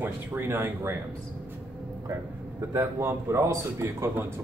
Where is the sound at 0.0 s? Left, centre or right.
Right.